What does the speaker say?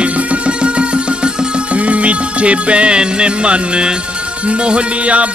मीठे बैन मन मोह लिया।